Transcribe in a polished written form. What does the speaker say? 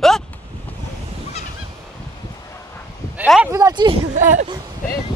Ah. Eh, penalty.